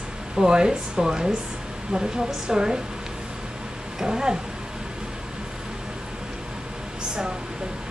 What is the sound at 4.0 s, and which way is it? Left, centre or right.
Speech, centre.